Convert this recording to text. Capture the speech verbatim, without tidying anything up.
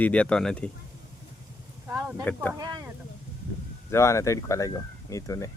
દેતો નથી. કાળો તડકો હે અહીંયા તો. જવાને તડકો લાગ્યો નીતુને.